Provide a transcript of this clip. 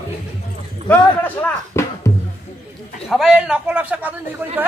ওই বেটা শালা, সবাই এই নকল ব্যবসা কতদিন ধরে করি?